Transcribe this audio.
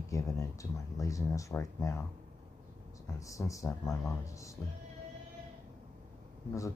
Giving in to my laziness right now, and since that my mom is asleep. It was a